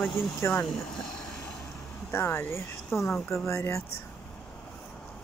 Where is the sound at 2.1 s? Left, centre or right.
Left.